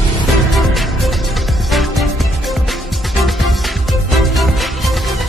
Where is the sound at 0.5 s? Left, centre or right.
Centre.